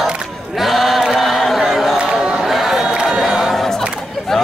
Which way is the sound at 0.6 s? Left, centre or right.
Centre.